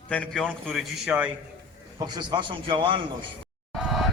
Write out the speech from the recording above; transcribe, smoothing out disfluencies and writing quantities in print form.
Ten pion, który dzisiaj poprzez waszą działalność.